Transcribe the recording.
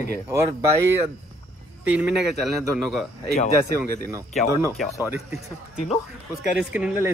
और भाई 3 महीने के चलने दोनों का एक जैसे होंगे तीनों। दोनों, सॉरी तीनों। उसका रिस्क नहीं ले।